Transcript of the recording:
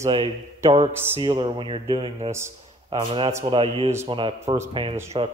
A dark sealer when you're doing this, and that's what I used when I first painted this truck.